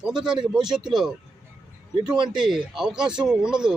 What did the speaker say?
పొందడానికి భవిష్యత్తులో ఎటువంటి అవకాశం ఉండదు.